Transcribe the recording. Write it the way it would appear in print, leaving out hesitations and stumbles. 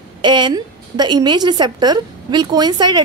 and the image receptor will coincide.